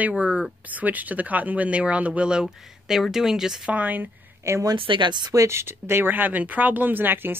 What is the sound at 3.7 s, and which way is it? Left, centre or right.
Speech, right.